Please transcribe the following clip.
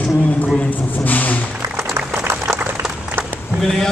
Truly grateful for you. I'm going to